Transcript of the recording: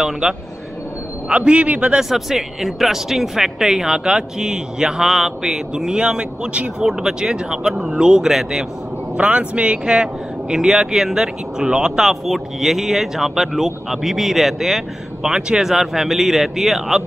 उनका। अभी भी पता है सबसे इंटरेस्टिंग फैक्ट है यहाँ का कि यहाँ पे दुनिया में कुछ ही फोर्ट बचे हैं जहाँ पर लोग रहते हैं। फ्रांस में एक है, इंडिया के अंदर इकलौता फोर्ट यही है जहाँ पर लोग अभी भी रहते हैं। 5-6 हज़ार फैमिली रहती है। अब।